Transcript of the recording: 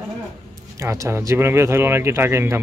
আচ্ছা, জীবনে বেঁচে থাকলে অনেকে টাকা ইনকাম।